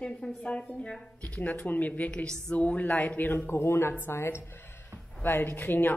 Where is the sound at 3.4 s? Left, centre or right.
Left.